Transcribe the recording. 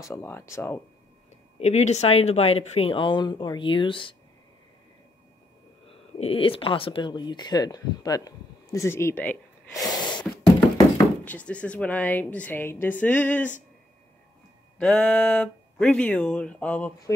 A lot. So if you decide to buy the pre-owned or used, it's possible you could, but this is eBay. Just this is when I say this is the review of a